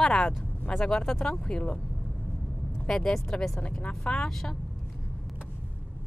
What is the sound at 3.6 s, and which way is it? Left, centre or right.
Speech, left.